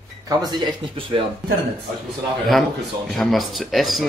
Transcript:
Kann man sich echt nicht beschweren. Internet. Wir haben was zu essen.